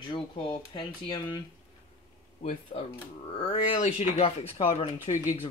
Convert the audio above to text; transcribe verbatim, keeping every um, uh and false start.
Dual core Pentium with a really shitty graphics card running two gigs of